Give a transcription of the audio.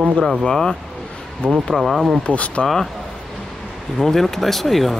Vamos gravar, vamos pra lá, vamos postar e vamos ver no que dá isso aí, galera.